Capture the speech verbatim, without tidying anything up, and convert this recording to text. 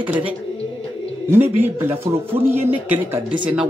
Kɛlɛ dɛ, ne b'i bila fɔlɔ fo n'i ye ne kɛlɛ ka dɛsɛ na.